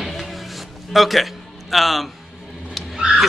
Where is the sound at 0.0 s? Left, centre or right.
Centre.